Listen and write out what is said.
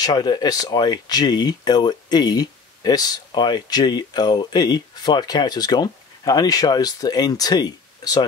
Show the SIGLE, SIGLE, 5 characters gone. It only shows the NT. So